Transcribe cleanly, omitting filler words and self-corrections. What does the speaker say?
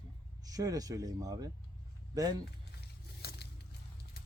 Şöyle söyleyeyim abi. Ben